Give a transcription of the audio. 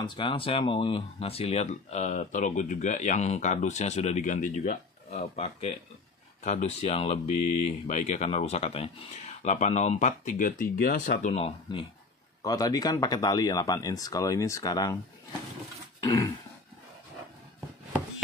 Sekarang saya mau ngasih lihat Thorogood juga yang kardusnya sudah diganti juga, pakai kardus yang lebih baik ya karena rusak katanya. 8043310 nih. Kalau tadi kan pakai tali ya 8 inch, kalau ini sekarang.